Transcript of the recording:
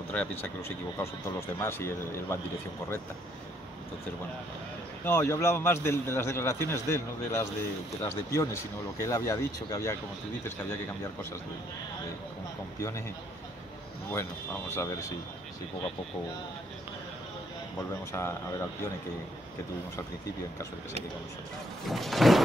Contraria, piensa que los equivocados son todos los demás y él va en dirección correcta. Entonces, bueno. No, yo hablaba más de las declaraciones de él, no de las de Pione, sino lo que él había dicho, que había, como tú dices, que había que cambiar cosas con Pione. Bueno, vamos a ver si poco a poco volvemos a ver al Pione que tuvimos al principio, en caso de que se quede con nosotros.